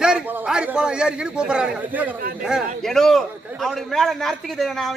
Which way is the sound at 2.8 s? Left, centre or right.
Centre.